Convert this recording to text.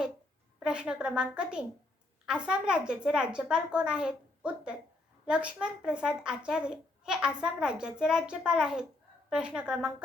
प्रश्न क्रमांक 3, आसाम राज्याचे राज्यपाल कोण आहेत? उत्तर, लक्ष्मण प्रसाद आचार्य हे आसाम राज्याचे राज्यपाल आहेत. प्रश्न क्रमांक